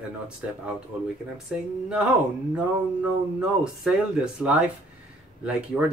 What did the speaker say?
and not step out all week. And I'm saying, no, no, no, no. Sail this life like you're